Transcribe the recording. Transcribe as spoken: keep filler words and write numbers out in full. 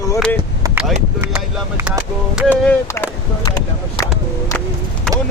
তাই তো আইলাম সাগরে, তাই তো আইলাম সাগরে। মন।